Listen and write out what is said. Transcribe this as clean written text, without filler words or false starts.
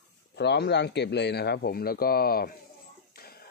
พร้อมรังเก็บเลยนะครับผมแล้วก็